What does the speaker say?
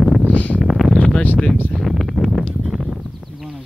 Далі дивимося. Івана.